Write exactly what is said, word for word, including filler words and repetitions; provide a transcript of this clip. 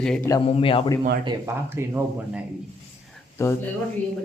છે, એટલા મમ્મી આપણી માટે ભાખરી ન બનાવી તો. રોટલી.